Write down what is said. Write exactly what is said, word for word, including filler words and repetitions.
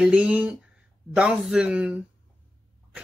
Elle est dans une.